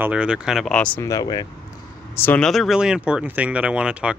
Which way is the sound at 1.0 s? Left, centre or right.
Left.